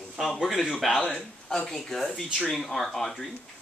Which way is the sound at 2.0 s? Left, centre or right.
Centre.